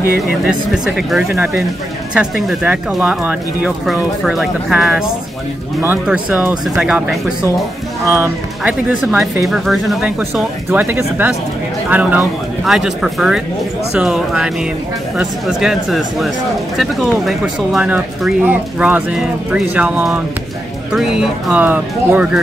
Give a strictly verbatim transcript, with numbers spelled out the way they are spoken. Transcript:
It in this specific version. I've been testing the deck a lot on E D O Pro for like the past month or so since I got Vanquish Soul. Um, I think this is my favorite version of Vanquish Soul. Do I think it's the best? I don't know. I just prefer it. So, I mean, let's let's get into this list. Typical Vanquish Soul lineup: three Rosin, three Xiaolong, three uh, Warrior.